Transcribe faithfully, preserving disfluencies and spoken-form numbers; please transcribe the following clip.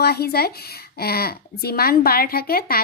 আহি যায়। যিমান বাৰ থাকে তাত।